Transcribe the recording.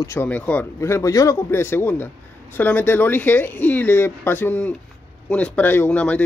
Mucho mejor. Por ejemplo, yo lo compré de segunda. Solamente lo lijé y le pasé un spray o una manita.